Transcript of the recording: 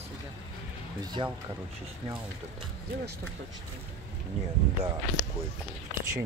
Взял, короче, снял вот это. Делай, что хочешь. Не, ну да, койку. В течение.